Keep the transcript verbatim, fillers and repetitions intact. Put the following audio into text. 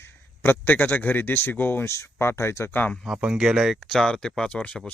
प्रत्येकाच्या घरी देशी गोवंश पाठायचं काम आपण गेल्या एक चार ते पाच वर्षापासून.